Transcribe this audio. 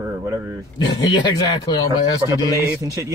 Or whatever. Yeah, exactly. All my STDs. And shit you